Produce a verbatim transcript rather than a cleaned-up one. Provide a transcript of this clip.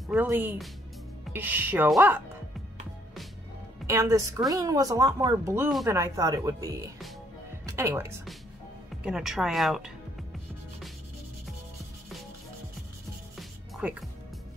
really show up. And this green was a lot more blue than I thought it would be. Anyways, I'm gonna try out quick